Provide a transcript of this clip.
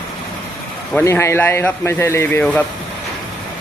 วันนี้ไฮไลท์ครับไม่ใช่รีวิวครับ